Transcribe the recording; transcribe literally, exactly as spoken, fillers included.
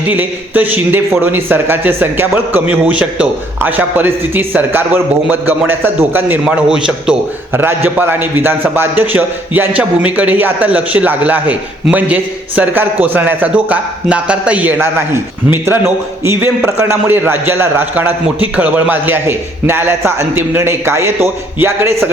दिले तर शिंदे फडणवीस सरकारचे संख्याबळ कमी होऊ शकतो. अशा परिस्थितीत सरकारवर बहुमत गमावण्याचा धोका निर्माण होऊ शकतो. राज्यपाल आणि विधानसभा अध्यक्ष यांच्या भूमिकेकडेही आता लक्ष लागलं आहे. म्हणजेच सरकार कोसळण्याचा धोका नाकारता येणार नाही. मित्रांनो, ईव्हीएम प्रकरणामुळे राज्याला राजकारणात मोठी खळबळ माजली आहे. न्यायालयाचा अंतिम निर्णय काय येतो याकडे सगळ्या.